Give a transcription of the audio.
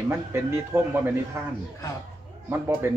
มันเป็นนิทม บ่แม่นนิทาน ครับ มันบ่เป็น